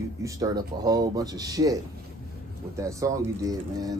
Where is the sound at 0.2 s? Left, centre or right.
Centre.